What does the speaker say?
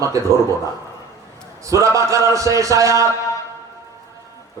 তোমাকে ধরবো না। সূরা বাকারার শেষ আয়াত।